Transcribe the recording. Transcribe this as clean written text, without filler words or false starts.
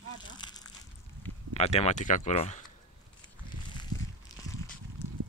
Matematica kurva.